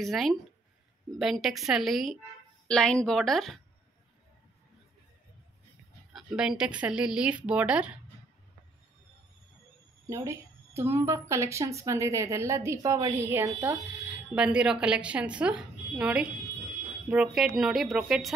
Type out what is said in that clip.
Design ಬೆಂಟೆಕ್ಸಲ್ಲಿ line border, ಬೆಂಟೆಕ್ಸಲ್ಲಿ leaf border. ನೋಡಿ, ತುಂಬ collections ಬಂದಿದೆ. ಇದೆಲ್ಲ ದೀಪಾವಳಿಗೆ ಅಂತ ಬಂದಿರೋ ಕಲೆಕ್ಷನ್ಸು. ನೋಡಿ, ಬ್ರೊಕೆಡ್ ನೋಡಿ, ಬ್ರೊಕೆಡ್.